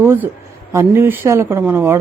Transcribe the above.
రోజు అన్ని విషయాలు కూడా మనం.